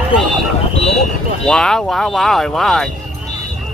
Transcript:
Quá quá quá rồi, quá rồi.